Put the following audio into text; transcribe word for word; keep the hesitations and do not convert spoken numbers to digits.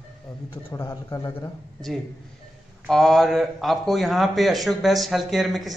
अभी तो थोड़ा हल्का लग रहा। जी, और आपको यहाँ पे अशोक best health care में किसी।